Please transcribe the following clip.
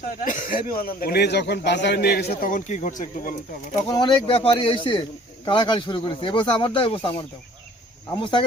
উনি যখন বাজারে নিয়ে গেছে তখন কি ঘটছে একটু বলেন তো আবার। তখন অনেক ব্যাপারী এসে কাড়াকাড়ি শুরু করেছে, এবছর আমার দাও, এবছর আমার দাও। আমার।